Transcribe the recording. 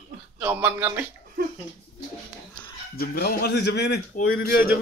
Nyaman kan nih? Jam berapa masih jamnya ini? Oh, ini dia jam.